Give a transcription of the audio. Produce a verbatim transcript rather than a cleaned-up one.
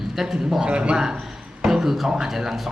ก็ถึงบอกไงว่า ก็คือเขาอาจจะลัง